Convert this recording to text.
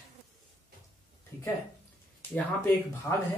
ठीक है, यहाँ पे एक भाग है।